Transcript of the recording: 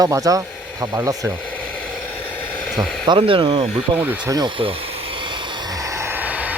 맞아 다 말랐어요. 자, 다른 데는 물방울이 전혀 없고요.